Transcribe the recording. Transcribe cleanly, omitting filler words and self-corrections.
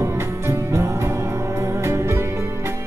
Tonight.